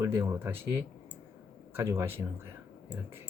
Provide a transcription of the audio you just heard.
홀딩으로 다시 가지고 가시는 거예요. 이렇게.